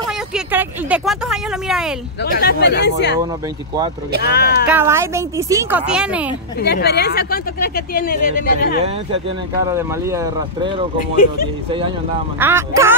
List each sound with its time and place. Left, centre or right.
0.3 s speech: centre
2.3 s speech: left
4.3 s speech: left
4.6 s speech: centre
6.6 s speech: left
9.7 s speech: centre
12.4 s speech: centre